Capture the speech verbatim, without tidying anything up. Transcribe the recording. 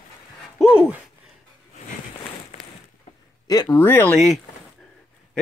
Woo! It really,